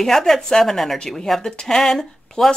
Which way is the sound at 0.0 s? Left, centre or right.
Centre.